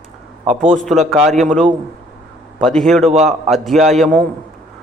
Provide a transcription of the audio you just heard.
అపోస్తుల కార్యములు 17వ అధ్యాయము.